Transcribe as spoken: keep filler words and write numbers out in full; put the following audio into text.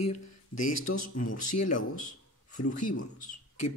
De estos murciélagos frugívoros que